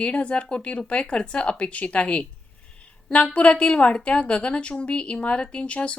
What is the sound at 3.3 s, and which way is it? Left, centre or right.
Speech, left.